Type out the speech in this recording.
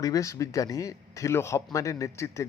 পরিবেশ বিজ্ঞানী থিলো হফম্যানের নেতৃত্বে।